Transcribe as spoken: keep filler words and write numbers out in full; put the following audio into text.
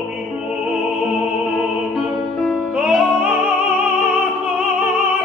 Dominum.